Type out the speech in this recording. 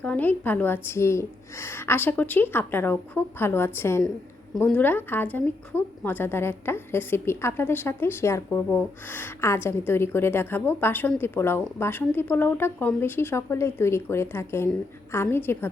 অনেক ভালো আছি। আশা করছি আপনারাও খুব ভালো আছেন। বন্ধুরা, আজ আমি খুব মজাদার একটা রেসিপি আপনাদের সাথে শেয়ার করব। আজ আমি তৈরি করে দেখাবো বাসন্তী পোলাও। বাসন্তী পোলাওটা কম বেশি সকলেই তৈরি করে থাকেন। আমি যেভাবে